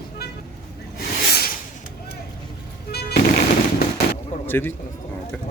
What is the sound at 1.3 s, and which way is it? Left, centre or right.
Rub, left.